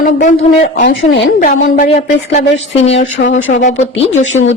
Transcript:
মানববন্ধনের অংশ নেন ব্রাহ্মণবাড়িয়া প্রেস ক্লাবের সিনিয়র সহ সভাপতি জসিম।